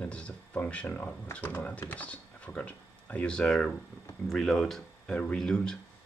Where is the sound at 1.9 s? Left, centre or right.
Centre.